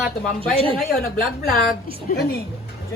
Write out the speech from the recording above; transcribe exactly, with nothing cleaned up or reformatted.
Tumambay na ngayon, nag-vlog-vlog. Kani.